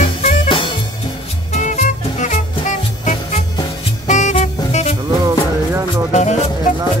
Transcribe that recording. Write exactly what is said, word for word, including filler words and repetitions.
Saludos, Meridiano, desde el área.